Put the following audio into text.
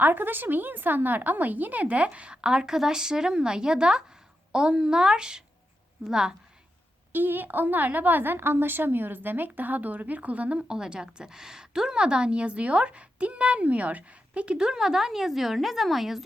Arkadaşım iyi insanlar ama yine de arkadaşlarımla ya da onlarla iyi, onlarla bazen anlaşamıyoruz demek daha doğru bir kullanım olacaktı. Durmadan yazıyor, dinlenmiyor. Peki durmadan yazıyor. Ne zaman yazıyor?